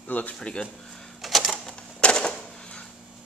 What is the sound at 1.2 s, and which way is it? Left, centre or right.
Typewriter, centre.